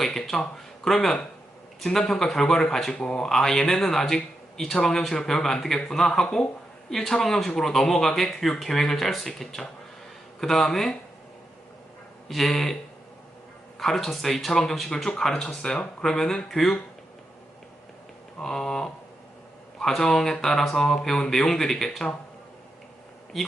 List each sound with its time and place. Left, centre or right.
0.0 s speech: centre
12.3 s speech: centre
13.7 s speech: centre
18.3 s speech: centre
23.3 s speech: centre